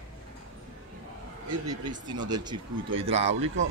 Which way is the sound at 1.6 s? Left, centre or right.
Centre.